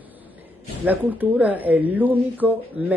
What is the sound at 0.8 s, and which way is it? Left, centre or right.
Speech, centre.